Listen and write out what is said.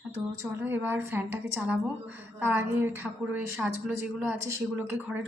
তো চলো এবার ফ্যানটাকে চালাবো। তার আগে ঠাকুরের সাজগুলো যেগুলো আছে সেগুলোকে ঘরে।